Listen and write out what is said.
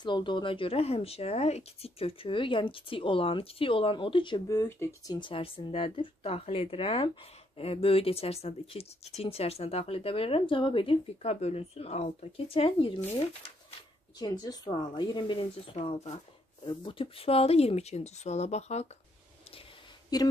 Olduğuna görə həmişə kiçik kökü, yəni kiçik olan odur ki, böyük də kiçiyin içərisindədir. Daxil edirəm. Böyük də içərisində, kiçiyin içərisinə daxil edə bilərəm. Cavab edir fi k bölünsün 6. Keçən 22-ci suala. 21-ci sualda bu tip sualda 22-ci suala baxaq.